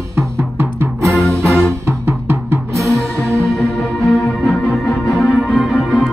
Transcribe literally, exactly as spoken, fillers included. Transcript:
(no speech)